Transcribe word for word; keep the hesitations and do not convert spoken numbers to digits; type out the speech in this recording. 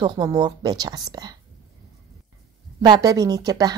تخم مرغ بچسبه و ببینید که به.